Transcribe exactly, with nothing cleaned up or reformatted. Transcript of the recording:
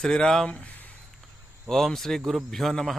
శ్రీరామ్. ఓం శ్రీ గురుభ్యో నమ.